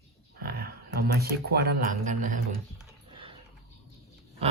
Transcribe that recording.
เรามาเช็คขั้วด้านหลังกันนะครับผม